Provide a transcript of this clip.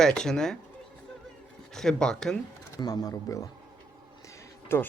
Печене. Gebakken. Мама робила. Тож.